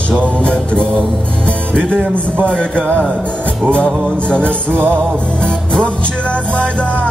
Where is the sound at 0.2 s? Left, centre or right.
Left.